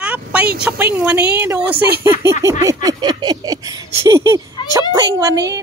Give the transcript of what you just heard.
ไปช้อปปิ้งวันนี้ดูสิ ช้อปปิ้งวันนี้